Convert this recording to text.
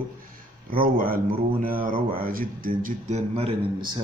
روعة المرونة، روعة جدا جدا، مرن المساحة.